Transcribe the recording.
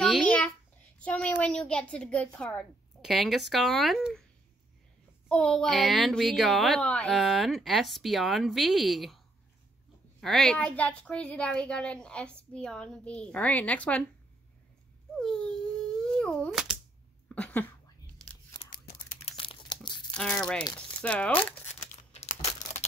Show me when you get to the good card. Kangaskhan. Oh, and we got an Espeon V. All right. Guys, that's crazy that we got an Espeon V. All right, next one. All right, so.